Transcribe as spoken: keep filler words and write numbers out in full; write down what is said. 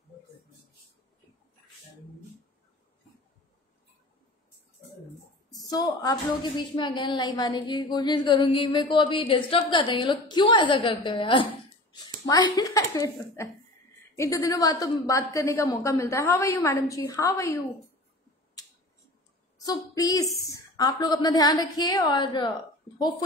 सो, आप लोगों के बीच में अगेन लाइव आने की कोशिश करूंगी। मेरे को अभी डिस्टर्ब कर रहे हैं ये लोग, क्यों ऐसा करते हो यार, माइंड होता है। इतने दिनों बाद तो बात करने का मौका मिलता है। How are you madam ji, how are you? So please आप लोग अपना ध्यान रखिए और होपफुली।